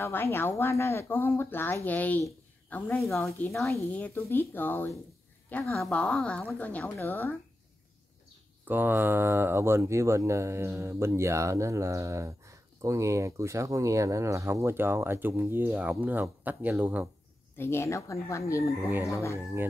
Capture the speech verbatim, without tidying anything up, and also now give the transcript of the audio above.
Phải nhậu quá, nói cũng không có lợi gì. Ông nói rồi chị nói gì tôi biết rồi, chắc họ bỏ rồi không có cho nhậu nữa. Có ở bên phía bên bên vợ đó là có nghe cô Sáu có nghe nữa là không có cho ở chung với ổng nữa không, tách ra luôn không? Thì nghe nó khoanh khoanh gì mình cũng nghe nói nghe.